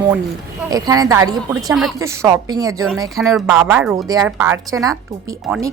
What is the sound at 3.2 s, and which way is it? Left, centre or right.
Speech, centre.